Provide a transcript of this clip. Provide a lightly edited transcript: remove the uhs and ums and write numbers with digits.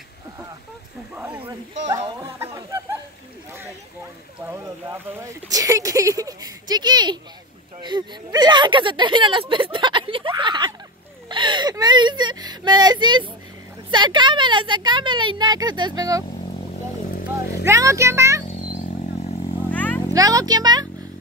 Chiqui, Chiqui. Blanca, se te miran las pestañas. Me decís, sacámela, sacámela y nada que se te despegó. Luego, ¿quién va? ¿Luego quién va?